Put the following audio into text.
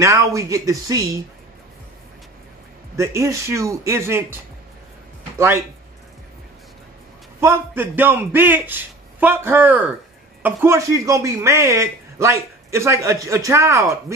Now we get to see the issue isn't like, fuck the dumb bitch, fuck her. Of course she's gonna be mad. Like, it's like a child.